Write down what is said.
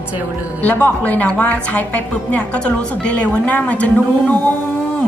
เจลเลย แล้วบอกเลยนะว่าใช้ไปปุ๊บเนี่ยก็จะรู้สึกได้เลยว่าหน้ามันจะนุ่มๆ